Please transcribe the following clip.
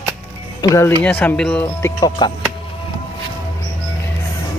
Galinya sambil tiktokan.